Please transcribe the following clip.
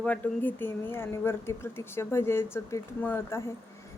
वाटून घेते मी आणि वरती प्रतीक्षा भज्याचं पीठ मळत आहे.